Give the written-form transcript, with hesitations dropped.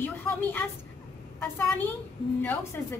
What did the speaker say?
You help me? Asked Asani. No, says the